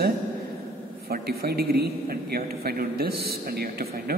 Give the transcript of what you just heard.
45 degree, and you have to find out this, and you have to find out.